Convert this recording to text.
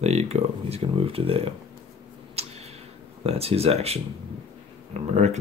There you go. He's going to move to there. That's his action. American.